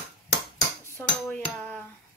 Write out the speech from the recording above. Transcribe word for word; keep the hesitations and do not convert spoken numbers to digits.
Solo voy a